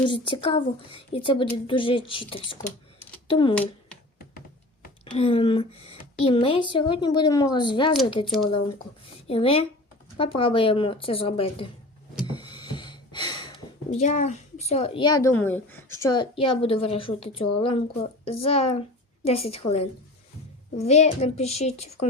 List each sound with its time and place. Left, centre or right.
0.0 s speech: centre
5.1 s a woman's voice: centre
12.2 s a sound: centre
13.9 s a woman's voice: left